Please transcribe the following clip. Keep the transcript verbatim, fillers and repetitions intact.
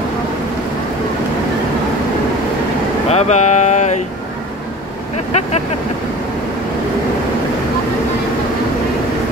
Bye-bye!